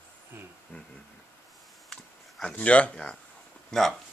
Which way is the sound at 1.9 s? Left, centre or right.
Centre.